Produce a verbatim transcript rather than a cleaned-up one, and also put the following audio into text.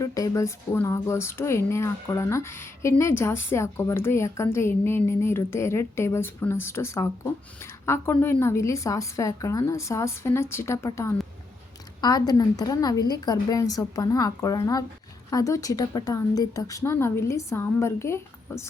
Table spoon ಆಗೋಷ್ಟು ಎಣ್ಣೆನ ಹಾಕ್ಕೊಳ್ಳೋಣ. ಎಣ್ಣೆ ಜಾಸ್ತಿ ಹಾಕ್ಕೋಬಾರ್ದು, ಯಾಕಂದರೆ ಎಣ್ಣೆ ಎಣ್ಣೆನೇ ಇರುತ್ತೆ. ಎರಡು ಟೇಬಲ್ ಸ್ಪೂನಷ್ಟು ಸಾಕು. ಹಾಕ್ಕೊಂಡು ನಾವಿಲ್ಲಿ ಸಾಸಿವೆ ಹಾಕೊಳ್ಳೋಣ. ಸಾಸಿವೆನ ಚಿಟಪಟ ಆದ ನಂತರ ನಾವಿಲ್ಲಿ ಕರ್ಬೇವಿನ ಸೊಪ್ಪನ್ನು ಹಾಕ್ಕೊಳ್ಳೋಣ. ಅದು ಚಿಟಪಟ ಅಂದಿದ ತಕ್ಷಣ ನಾವಿಲ್ಲಿ ಸಾಂಬಾರಿಗೆ.